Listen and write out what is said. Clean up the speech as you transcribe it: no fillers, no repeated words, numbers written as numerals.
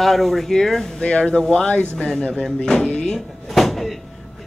Out over here, they are the wise men of MBE.